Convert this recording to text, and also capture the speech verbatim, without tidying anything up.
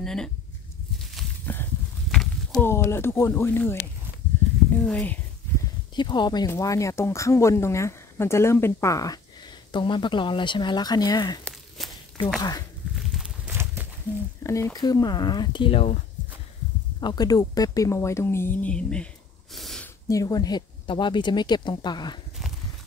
นะเนี่ย พอแล้วทุกคนโอ้ยเหนื่อย เหนื่อย ที่พอหมายถึงว่าเนี่ยตรงข้างบนตรงเนี้ย มันจะเริ่มเป็นป่า ตรงบ้านพักร้อนแล้วใช่ไหมแล้วคันเนี้ย ดูค่ะ อันนี้คือหมาที่เรา เอากระดูกเปปปีมาไว้ตรงนี้นี่เห็นไหม นี่ทุกคนเห็ดแต่ว่าบีจะไม่เก็บตรงป่า